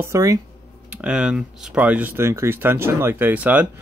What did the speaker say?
L3, and it's probably just to increase tension like they said.